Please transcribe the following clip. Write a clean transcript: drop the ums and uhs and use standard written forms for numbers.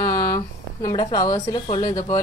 നമ്മുടെ ഫ്ലവേഴ്സിൽ ഫുള്ള് ഇതുപോലെ.